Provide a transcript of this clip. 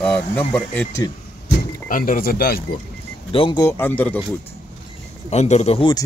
Number 18, under the dashboard. Don't go under the hood. Under the hood.